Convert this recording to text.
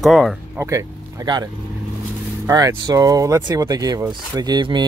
Gar. Okay, I got it. All right, so let's see what they gave us. They gave me